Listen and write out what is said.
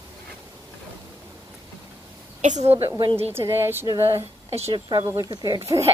It's a little bit windy today. I should have probably prepared for that.